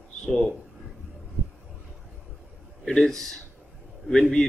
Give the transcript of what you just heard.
So it is when we